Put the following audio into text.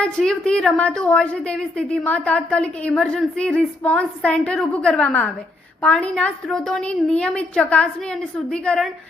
જીવથી રમાતું હોય છે તેવી સ્થિતિમાં તાત્કાલિક emergency response centre ઊભું કરવામાં આવે. પાણીના સ્ત્રોતોની નિયમિત ચકાસણી અને શુદ્ધિકરણ.